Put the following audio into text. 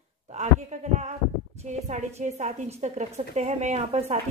तो आगे का गला आप 6, 6.5, 7 इंच तक रख सकते हैं। मैं यहाँ पर 7